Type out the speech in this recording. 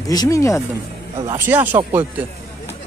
5000 ga dedim. Вообще yaxshi olib qo'yibdi.